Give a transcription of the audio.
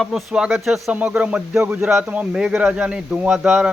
આપનું સ્વાગત છે. સમગ્ર મધ્ય ગુજરાતમાં મેઘરાજાની ધુઆધાર.